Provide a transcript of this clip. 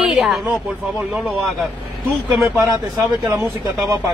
No, por favor, no lo hagas. Tú que me paraste, sabes que la música estaba apagada.